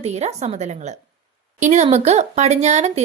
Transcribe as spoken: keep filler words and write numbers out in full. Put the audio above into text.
തീര സമതലങ്ങൾ. ഇനി നമുക്ക് പടിഞ്ഞാറൻ.